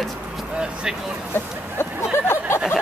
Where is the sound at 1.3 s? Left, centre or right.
Left.